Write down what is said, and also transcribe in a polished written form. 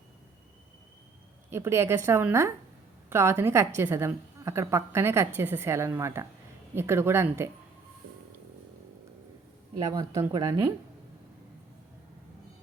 ఇప్పుడు ఎగస్ట్రా ఉన్న క్లాత్ని కట్ చేసేద్దాం. అక్కడ పక్కనే కట్ చేసేసేయాలన్నమాట. ఇక్కడ కూడా అంతే, ఇలా మొత్తం కూడాని.